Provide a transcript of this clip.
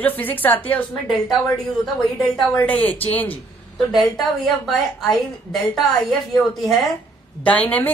जो फिजिक्स आती है उसमें delta word use होता है, वही डेल्टा वर्ड है ये, चेंज। तो delta VF by I delta IF ये होती है डायनेमिक।